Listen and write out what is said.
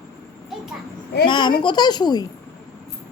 না, আমি কোথায় শুই?